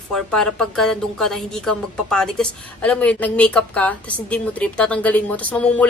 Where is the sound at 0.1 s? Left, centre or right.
Centre.